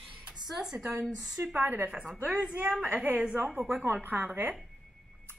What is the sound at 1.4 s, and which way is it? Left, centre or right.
A woman's voice, right.